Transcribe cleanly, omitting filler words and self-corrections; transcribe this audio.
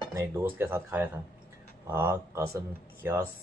अपने एक दोस्त के साथ खाया था। हाँ कसम क्या।